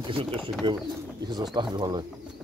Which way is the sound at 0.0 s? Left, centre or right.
Right.